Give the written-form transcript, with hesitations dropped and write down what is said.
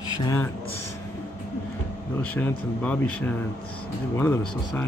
Shantz. Bill Shantz and Bobby Shantz. I think one of them is still